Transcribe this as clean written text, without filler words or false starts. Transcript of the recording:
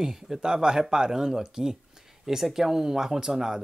Eu estava reparando aqui, esse aqui é um ar-condicionado.